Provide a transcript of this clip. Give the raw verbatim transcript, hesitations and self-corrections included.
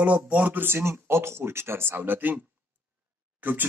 Bordir sening ot hurkitar savlating. Ko'pchilik.